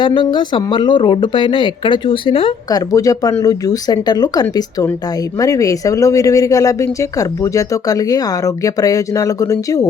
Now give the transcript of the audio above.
సాధారణంగా సమ్మర్లో రోడ్డు పైన ఎక్కడ చూసినా కర్బూజా పండ్లు, జ్యూస్ సెంటర్లు కనిపిస్తూ ఉంటాయి. మరి వేసవిలో విరివిరిగా లభించే కర్బూజాతో కలిగే ఆరోగ్య ప్రయోజనాల గురించి.